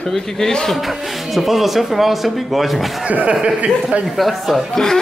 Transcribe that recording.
Deixa eu ver o que que é isso. Se eu fosse você, eu filmava seu bigode, mano. Que tá engraçado.